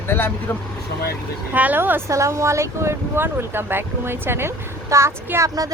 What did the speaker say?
নাহলে আমি যেরকম হ্যালো, আসসালামু আলাইকুম everyone, welcome back to my channel. তো আজকে আপনাদের